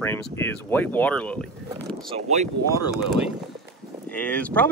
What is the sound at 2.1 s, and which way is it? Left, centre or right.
Speech, right.